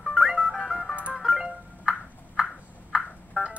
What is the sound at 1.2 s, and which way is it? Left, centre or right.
Music, centre.